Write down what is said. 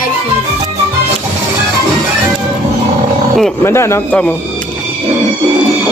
Madam don come.